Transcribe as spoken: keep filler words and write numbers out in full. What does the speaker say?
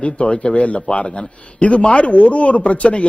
துவைக்கவே இல்லை பாருங்க. இது மாதிரி ஒரு ஒரு பிரச்சனைகள்.